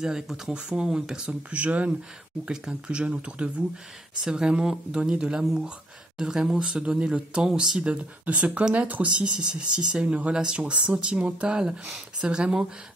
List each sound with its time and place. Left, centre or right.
0.0 s speech: centre
1.6 s speech: right
2.4 s speech: centre
10.6 s speech: right